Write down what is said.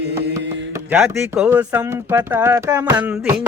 జాతి కోసం పతాకమంది.